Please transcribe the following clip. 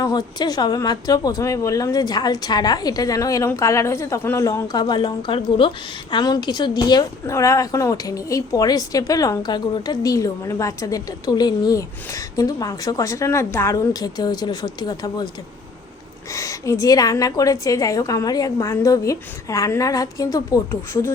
হচ্ছে সবে মাত্র। প্রথমে বললাম যে ঝাল ছাড়া, এটা যেন এরম কালার হয়েছে, তখনও লঙ্কা বা লঙ্কার গুঁড়ো এমন কিছু দিয়ে ওরা এখনও ওঠেনি। এই পরের স্টেপে লঙ্কার গুঁড়োটা দিল, মানে বাচ্চাদেরটা তুলে নিয়ে। কিন্তু মাংস কষাটা না দারুণ খেতে হয়েছিল সত্যি কথা বলতে। যে রান্না করেছে, যাই হোক আমারই এক বান্ধবী, রান্নার হাত কিন্তু পটু, শুধু।